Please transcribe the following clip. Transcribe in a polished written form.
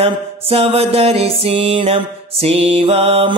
સવદર્શીણમ સેવા.